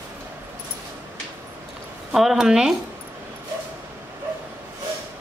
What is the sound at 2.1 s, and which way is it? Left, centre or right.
Speech, centre.